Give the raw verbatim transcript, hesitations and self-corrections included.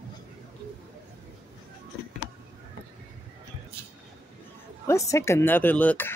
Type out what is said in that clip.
Let's take another look.